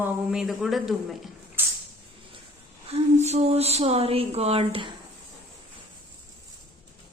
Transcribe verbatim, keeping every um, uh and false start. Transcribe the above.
బాబు మీద కూడా దుమ్మే. I'm so sorry, God.